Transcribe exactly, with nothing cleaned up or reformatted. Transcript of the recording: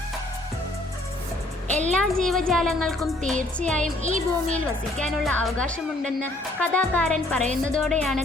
എല്ലാ ജീവജാലങ്ങൾക്കും തീർച്ചയായും ഈ ഭൂമിയിൽ വസിക്കാനുള്ള അവകാശമുണ്ടെന്ന് കഥാകാരൻ പറയുന്നതോടെയാണ്.